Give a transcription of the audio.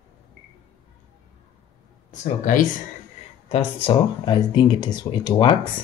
So guys, that's all. I think it works.